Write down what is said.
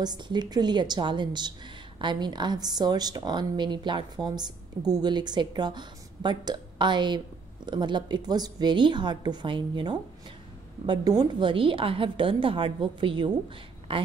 Was literally a challenge. I mean, I have searched on many platforms, Google, etc., but it was very hard to find. But don't worry, I have done the hard work for you. I